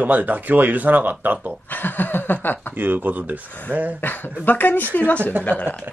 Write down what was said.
まで妥協は許さなかったということですかね。バカにしてますよね、だから。